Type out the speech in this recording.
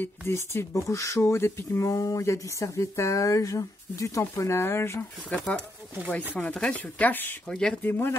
Des styles bruchos, des pigments, il y a du serviettage, du tamponnage. Je voudrais pas qu'on voie son adresse, je cache. Regardez-moi la